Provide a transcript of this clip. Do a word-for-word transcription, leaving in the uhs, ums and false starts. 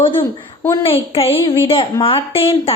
உன்னை கைவிட மாட்டேன்.